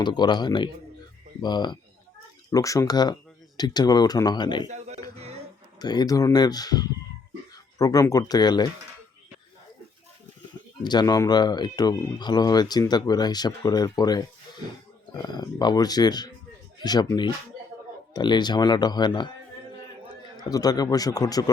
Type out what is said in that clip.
মতো করা হয় নাই বা লোক সংখ্যা ঠিকঠাকভাবে ওঠানো হয় নাই। তো এই ধরনের প্রোগ্রাম করতে গেলে যেন আমরা একটু ভালোভাবে চিন্তা করে হিসাব করে এরপরে বাবুর্চির হিসাব নেই, তাহলে এই ঝামেলাটা হয় না। এত টাকা পয়সা খরচ।